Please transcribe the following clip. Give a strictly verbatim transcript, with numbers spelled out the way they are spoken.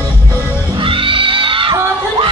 ขอบคุณ